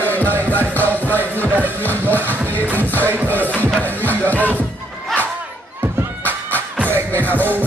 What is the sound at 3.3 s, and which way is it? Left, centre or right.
Speech, left.